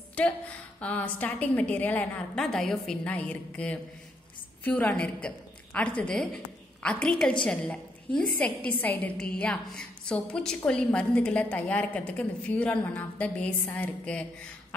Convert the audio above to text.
Starting material என்ன இருக்குன்னா தயோஃபின் தான் இருக்குது, ஃபியூரான் இருக்குது. அடுத்தது அக்ரிகல்ச்சரில் இன்செக்டிசைடு இருக்கு இல்லையா? ஸோ பூச்சிக்கொல்லி மருந்துகளை தயாரிக்கிறதுக்கு இந்த furan one of the பேஸாக இருக்குது.